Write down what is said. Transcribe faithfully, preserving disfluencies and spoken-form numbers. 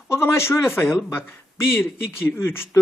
O zaman şöyle sayalım. Bak bir, iki, üç, dört.